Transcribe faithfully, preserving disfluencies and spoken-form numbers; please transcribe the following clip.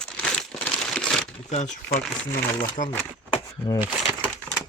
Bir tane şu farklısından Allah'tan da. Evet.